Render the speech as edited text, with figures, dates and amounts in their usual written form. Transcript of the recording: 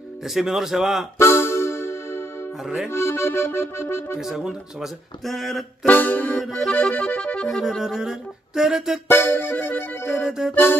De si menor se va a re, que es segunda, se va a hacer.